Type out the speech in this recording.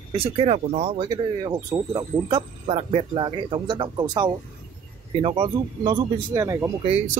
Cái sự kết hợp của nó với cái hộp số tự động 4 cấp và đặc biệt là cái hệ thống dẫn động cầu sau thì nó giúp cái xe này có một cái sức.